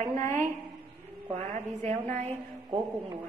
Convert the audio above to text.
Này, qua video này, cô cũng muốn.